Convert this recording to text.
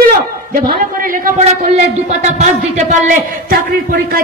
যে ভালো করে লেখাপড়া করলে, দু পাতা পাস দিতে পারলে চাকরির পরীক্ষায়।